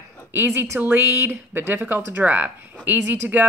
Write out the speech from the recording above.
Easy to lead, but difficult to drive. Easy to go.